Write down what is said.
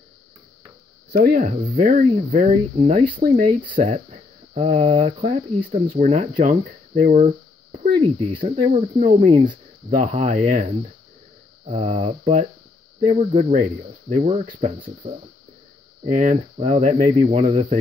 So yeah, very, very nicely made set. Clapp Eastams were not junk. They were pretty decent. They were no means the high end, but they were good radios. They were expensive, though. And, well, that may be one of the